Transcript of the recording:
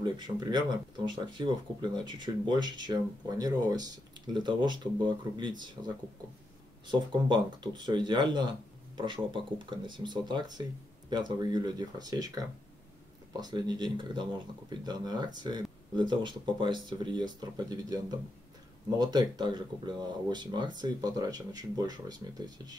Почему примерно? Потому что активов куплено чуть-чуть больше, чем планировалось, для того, чтобы округлить закупку. Совкомбанк, тут все идеально, прошла покупка на 700 акций. 5 июля дефотсечка, последний день, когда можно купить данные акции, для того, чтобы попасть в реестр по дивидендам. Новатэк также куплено 8 акций, потрачено чуть больше 8 тысяч.